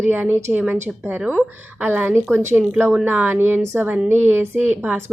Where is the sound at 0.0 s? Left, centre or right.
Right.